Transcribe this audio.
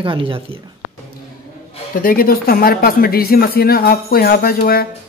निकाली जाती है। तो देखिए दोस्तों, हमारे पास में डीसी मशीन है। आपको यहाँ पर जो है